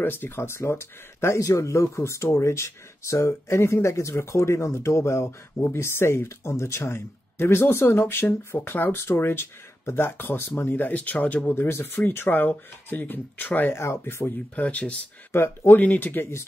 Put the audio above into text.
SD card slot. That is your local storage. So anything that gets recorded on the doorbell will be saved on the Chime. There is also an option for cloud storage, but that costs money. That is chargeable. There is a free trial, so you can try it out before you purchase. But all you need to get used